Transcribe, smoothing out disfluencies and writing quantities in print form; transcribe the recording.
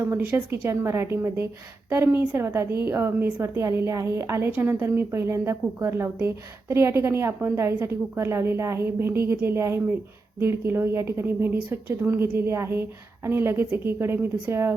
मनीषाच kitchen मराठीमध्ये. तर मी सर्वात आधी मेसवरती आलेले आहे. आल्याच्यानंतर मी पहिल्यांदा कुकर लावते. तर या ठिकाणी आपण डाळीसाठी कुकर लावलेला आहे. भेंडी घेतलेली आहे मी 1.5 किलो. या ठिकाणी भेंडी स्वच्छ धुवून घेतलेली आहे आणि लगेच एकीकडे मी दुसऱ्या.